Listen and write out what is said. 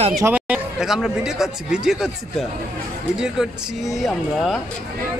সবাই। দেখ আমরা ভিডিও করছি, ভিডিও করছি তো, ভিডিও করছি আমরা।